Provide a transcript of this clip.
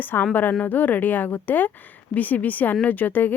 ಸಾಂಬಾರು ಅನ್ನೋದು ರೆಡಿ ಆಗುತ್ತೆ. ಬಿಸಿ ಬಿಸಿ ಅನ್ನದ ಜೊತೆಗೆ.